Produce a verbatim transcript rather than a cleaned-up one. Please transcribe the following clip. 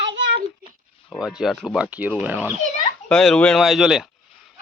હવે હજી આટલું બાકી રૂ વેણવાનું. હવે રૂ વેણવા આવજો લે.